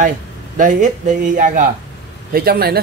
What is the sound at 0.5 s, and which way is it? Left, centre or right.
Speech, right.